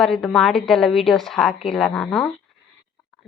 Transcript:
ಇದು ಮಾಡಿದ್ದೆಲ್ಲ ವೀಡಿಯೋಸ್ ಹಾಕಿಲ್ಲ ನಾನು.